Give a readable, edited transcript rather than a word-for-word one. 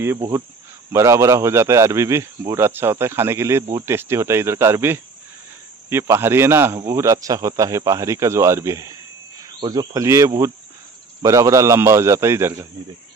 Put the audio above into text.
ये बहुत बड़ा बड़ा हो जाता है अरबी भी, बहुत अच्छा होता है खाने के लिए, बहुत टेस्टी होता है इधर का अरबी। ये पहाड़ी है ना, बहुत अच्छा होता है पहाड़ी का जो अरबी है। और जो फली है बहुत बड़ा बड़ा लंबा हो जाता है इधर का। ये देखिए।